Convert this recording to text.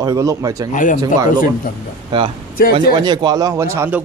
去個轆咪整整壞個轆咯。唔得唔得。係啊，即係揾嘢刮啦，揾鏟刀。